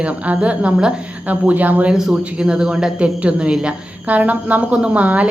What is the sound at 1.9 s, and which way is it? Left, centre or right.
A woman's voice, centre.